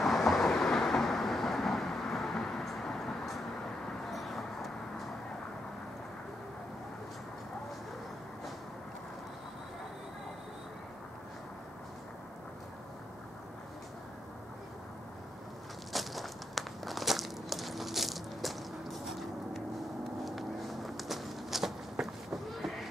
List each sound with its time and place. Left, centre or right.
0.0 s train: centre
4.1 s vehicle: centre
15.9 s crumpling: centre
20.2 s walk: centre